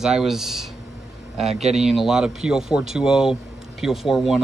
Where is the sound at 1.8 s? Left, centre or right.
Centre.